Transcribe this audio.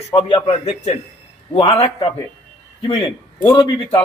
সবই আপনারা দেখছেন। ও আর এক কাফের, কি বুঝলেন? ওরও বিবি।